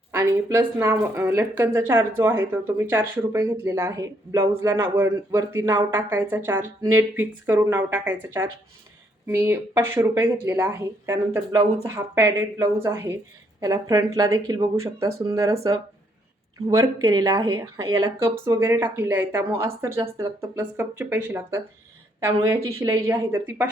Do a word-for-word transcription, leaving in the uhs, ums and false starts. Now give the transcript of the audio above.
आणि प्लस नाव लटकनचा चार्ज जो आहे तो तो मी चारशे रुपये घेतलेला आहे. ब्लाऊजला नाव वर वरती नाव टाकायचा charge, net fix करून नाव टाकायचा चार्ज मी पाचशे रुपये घेतलेला आहे. त्यानंतर ब्लाऊज हा पॅडेड ब्लाऊज आहे. याला फ्रंटला देखील बघू शकता सुंदर असं वर्क केलेलं आहे. हा याला कप्स वगैरे टाकलेले आहेत, त्यामुळे अस्तर जास्त लागतं, प्लस कपचे पैसे लागतात. त्यामुळे याची शिलाई जी आहे तर ती पाचशे.